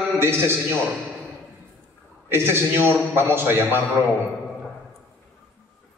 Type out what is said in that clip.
De este señor. Este señor, vamos a llamarlo.